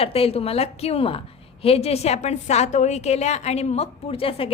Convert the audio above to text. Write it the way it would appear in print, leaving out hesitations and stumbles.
करता येईल तुम्हाला, किंवा हे जसे आपण 7 ओळी केल्या आणि मग पुढच्या सगळ्या.